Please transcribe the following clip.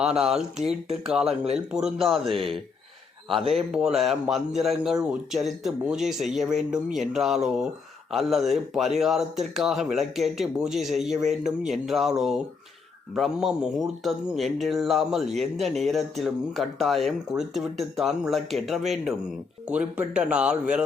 ஆனால் தீட்டு காலங்களில் பொருந்தாது. அதே போல மந்திரங்கள் உச்சரித்து பூஜை செய்ய வேண்டும் என்றாலோ அல்லது பரிகாரத்திற்காக விளக்கேற்றி பூஜை செய்ய வேண்டும் என்றாலோ பிரம்ம முகூர்த்தம் என்றில்லாமல் எந்த நேரத்திலும் கட்டாயம் குளித்துவிட்டுத்தான் விளக்கேற்ற வேண்டும். குறிப்பிட்ட நாள்.